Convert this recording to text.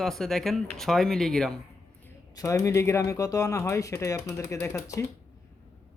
আছে দেখেন 6 মিলিগ্রাম। 6 মিলিগ্রামে কত আনা হয় সেটাই আপনাদেরকে দেখাচ্ছি।